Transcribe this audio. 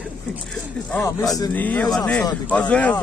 A, mislim, ne znam Nije, ma ne, šta ti pa kažem.